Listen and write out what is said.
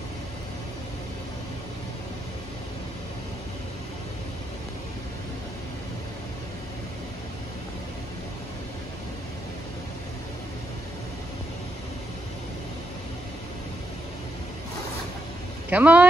Come on.